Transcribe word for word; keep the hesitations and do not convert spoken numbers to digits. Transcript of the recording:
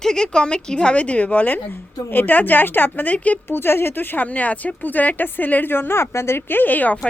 থেকে কমে কিভাবে দিবে বলেন? একদম। এটা জাস্ট আপনাদেরকে পূজা যেহেতু সামনে আছে, পূজার একটা সেলের জন্য আপনাদেরকে এই অফার।